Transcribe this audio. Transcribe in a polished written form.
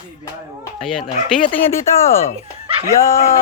Ayan, oh. Tingin, tingin dito. Yo!